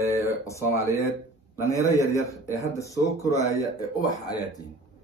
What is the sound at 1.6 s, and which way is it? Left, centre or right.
Speech, centre.